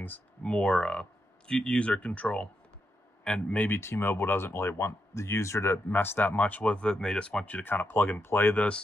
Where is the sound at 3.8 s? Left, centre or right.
Left.